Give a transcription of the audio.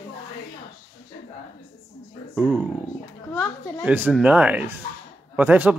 Oeh. Is nice. Wat heeft ze op